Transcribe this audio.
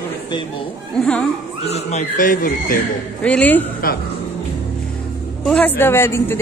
Table. This is my favorite table. Really? Tak. Who has the wedding today?